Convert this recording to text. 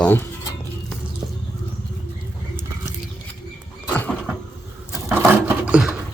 อง